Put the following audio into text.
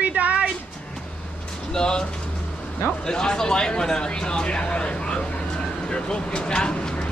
Died? No. No. It's just the light went out. Careful.